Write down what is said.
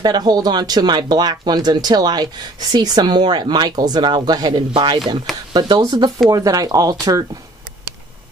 Better hold on to my black ones until I see some more at Michael's, and I'll go ahead and buy them. But those are the four that I altered.